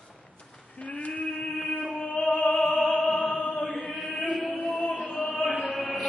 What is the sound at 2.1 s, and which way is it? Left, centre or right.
Opera, left.